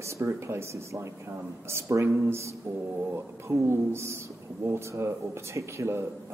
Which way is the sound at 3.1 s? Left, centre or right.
Right.